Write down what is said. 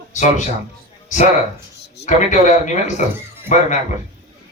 ಸ್ವಲ್ಪ ಶಾಂತ. Sir, committee ಅವ್ರು ಯಾರು? ನೀವೇನು ಸರ್? ಬರ್ರಿ, ಮ್ಯಾಗ ಬರ್ರಿ.